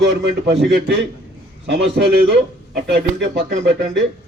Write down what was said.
Government పసిగట్టి సమస్య లేదు, అట్లాంటి ఉంటే పక్కన పెట్టండి.